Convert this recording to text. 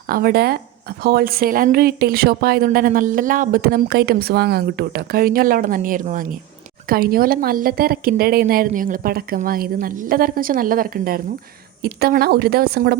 അവിടെ wholesale and retail shop ആയതുകൊണ്ട് തന്നെ നല്ല ലാഭത്തിന് നമുക്ക് ഐറ്റംസ് വാങ്ങാൻ കിട്ടും കേട്ടോ. കഴിഞ്ഞ കൊല്ലം അവിടെ തന്നെയായിരുന്നു വാങ്ങിയത്. കഴിഞ്ഞ കൊല്ലം നല്ല തിരക്കിന്റെ ഇടയിൽ നിന്നായിരുന്നു ഞങ്ങൾ പടക്കം വാങ്ങിയത്. നല്ല തിരക്കെന്ന് വെച്ചാൽ നല്ല തിരക്കുണ്ടായിരുന്നു. ഇത്തവണ ഒരു ദിവസം കൂടെ.